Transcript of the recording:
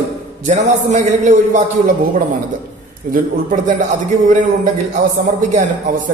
ജനവാസ മേഖലകളെ ഒഴിവാക്കിയുള്ള ഭൂപടമാണിത്. ഇതിൽ ഉൾപ്പെടുത്തേണ്ട അധിക വിവരങ്ങളുണ്ടെങ്കിൽ അവ സമർപ്പിക്കാനും അവസരം.